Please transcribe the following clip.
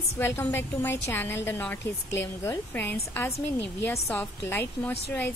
Welcome back to my channel the North East Glam Girl. Friends, आज मैं Nivea soft light moisturiser.